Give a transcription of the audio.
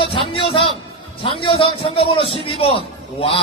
장려상 참가번호 12번. 와.